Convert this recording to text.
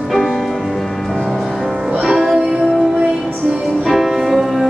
While you're waiting for.